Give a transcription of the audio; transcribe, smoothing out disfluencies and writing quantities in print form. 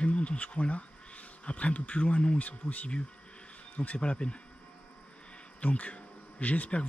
Vraiment dans ce coin-là. Après un peu plus loin, non, ils sont pas aussi vieux. Donc c'est pas la peine. Donc j'espère que